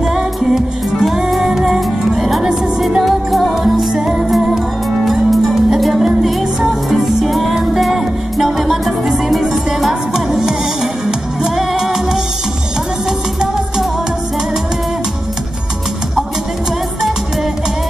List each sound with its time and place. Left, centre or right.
0.0 s music: centre